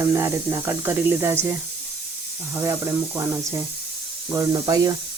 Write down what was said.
આ રીતના કટ કરી લીધા છે. હવે આપણે મૂકવાનો છે ગોળનો પાયો.